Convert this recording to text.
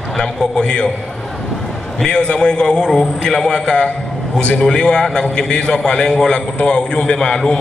Na mkopo hiyo. Mbio za Mwenge wa Uhuru kila mwaka huzinduliwa na kukimbizwa kwa lengo la kutoa ujumbe maalum.